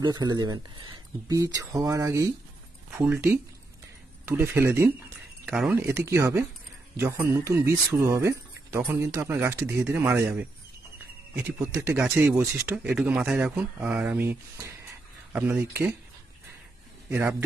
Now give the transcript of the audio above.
তুলে ফেলে দেবেন। বীজ হওয়ার আগেই ফুলটি তুলে ফেলে দিন, কারণ এতে কি হবে, যখন নতুন বীজ শুরু হবে তখন কিন্তু আপনার গাছটি ধীরে ধীরে মারা যাবে। এটি প্রত্যেকটা গাছেরই বৈশিষ্ট্য, এটুকু মাথায় রাখুন। আর আমি আপনাদেরকে এর আপডেট।